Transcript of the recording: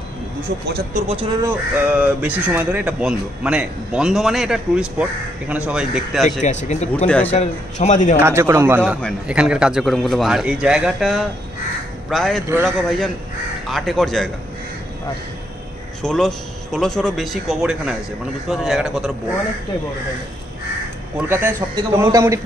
275 বছরেরও বেশি সময় ধরে এটা বন্ধ। মানে বন্ধ মানে এটা টুরিস্ট স্পট, এখানে সবাই দেখতে আসে, কিন্তু ঘুরতে আসে, সমাধি দেওয়া কার্যক্রম বন্ধ হয় না, এখানকার কার্যক্রমগুলো বন্ধ। আর এই জায়গাটা প্রায় ধরে রাখো ভাইজান 8 একর জায়গা, 1600-রও বেশি কবর এখানে আছে। মানে বুঝতে পারছো জায়গাটা কতটা বড়, অনেকটাই বড় জায়গা। কলকাতায় সব থেকে মোটামুটি।